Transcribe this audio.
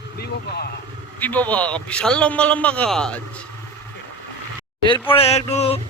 বাবা, বিশাল লম্বা লম্বা গাছ। এরপরে একটু।